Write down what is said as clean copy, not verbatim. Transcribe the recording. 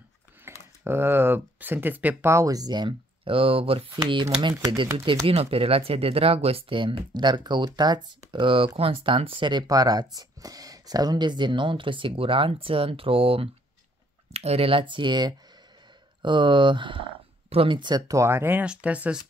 Sunteți pe pauze, vor fi momente de dute vino pe relația de dragoste, dar căutați constant să reparați, să ajungeți din nou într-o siguranță, într-o relație promițătoare, aș putea să spun.